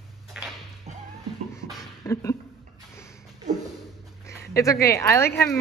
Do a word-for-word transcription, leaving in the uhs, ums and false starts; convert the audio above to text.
It's okay. I like have.